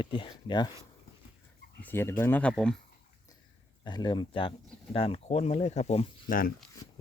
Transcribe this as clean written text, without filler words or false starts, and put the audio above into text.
เดี๋ยว เสียเบิ่งเนาะครับผม เริ่มจากด้านโคนมาเลยครับผมด้าน